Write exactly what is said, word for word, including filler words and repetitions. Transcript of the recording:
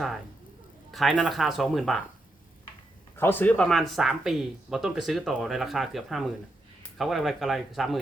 าย ขายในราคา สองหมื่น บาท เขาซื้อประมาณ สาม ปีบ่ต้นไปซื้อต่อในราคาเกือบ ห้าหมื่นเขาก็ได้กำไรสามหมื่น